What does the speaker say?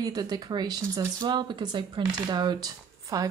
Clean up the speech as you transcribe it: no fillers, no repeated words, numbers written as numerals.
The decorations as well, because I printed out 5